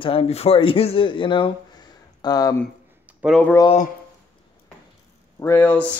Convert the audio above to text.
Time before I use it, you know. But overall, rails.